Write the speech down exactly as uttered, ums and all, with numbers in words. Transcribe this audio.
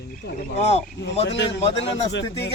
ಆ, ಮೊದಲಿನ ಮೊದಲಿನ ಸ್ಥಿತಿಗೆ.